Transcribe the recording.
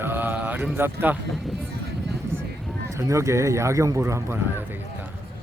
아, 아름답다. 저녁에 야경 보러 한번 와야 되겠다.